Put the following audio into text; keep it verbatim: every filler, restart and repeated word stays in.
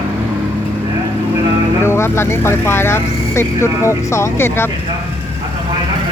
มาดูครับ run นี้ qualify นะครับ สิบจุดหกสองเจ็ด ครับ